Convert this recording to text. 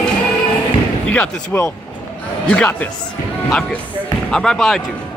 You got this, Will. You got this. I'm good. I'm right behind you.